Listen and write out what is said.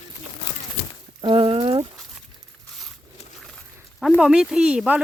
เออ มันบ่มีที่บ่?